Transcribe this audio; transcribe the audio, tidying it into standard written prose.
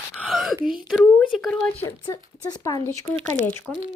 Друзі, коротше, це з пандочкою колечко.